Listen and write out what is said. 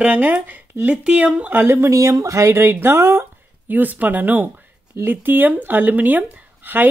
Lithium aluminium hydride தான் use பண்ணணும். Lithium aluminium.